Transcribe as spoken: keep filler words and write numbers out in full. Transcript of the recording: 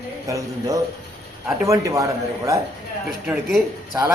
కలుగుతుందో అటువంటి వారందరూ కూడా కృష్ణుడికి చాలా.